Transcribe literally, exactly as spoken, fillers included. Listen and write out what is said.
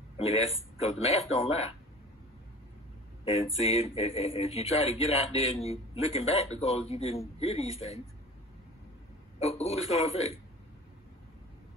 I mean, that's because the math don't lie. And see, and, and, and if you try to get out there and you looking back because you didn't hear these things, who is gonna affect?